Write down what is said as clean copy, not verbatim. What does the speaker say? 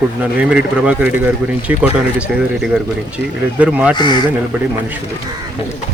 అనుకుంటున్నాను వేమిరెడ్డి ప్రభాకర్ రెడ్డి గారి గురించి, కోటంరెడ్డి శ్రీధర్ రెడ్డి గారి గురించి. వీళ్ళిద్దరు మాట మీద నిలబడే మనుషులు.